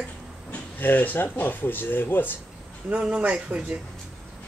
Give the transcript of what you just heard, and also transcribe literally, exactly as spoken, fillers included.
E, și acum fuge, de hoț. Nu, nu mai fuge.